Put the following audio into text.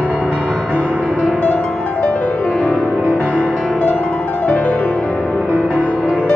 (no speech)